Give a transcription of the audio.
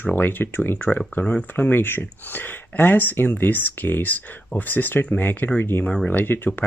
Related to intraocular inflammation, as in this case of cystoid macular edema related to